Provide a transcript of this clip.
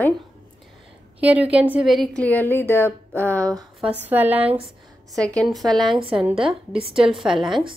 Here you can see very clearly the first phalanx, second phalanx and the distal phalanx.